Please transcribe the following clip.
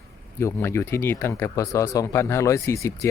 โยมมาอยู่ที่นี่ตั้งแต่พ.ศ. 2547